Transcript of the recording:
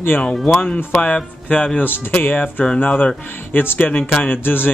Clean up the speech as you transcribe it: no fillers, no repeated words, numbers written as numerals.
You know, one fabulous day after another, it's getting kind of dizzying.